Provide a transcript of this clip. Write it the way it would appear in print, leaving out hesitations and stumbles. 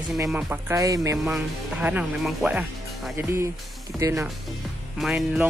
Memang pakai, memang tahan lah, memang kuat lah. Jadi kita nak main long.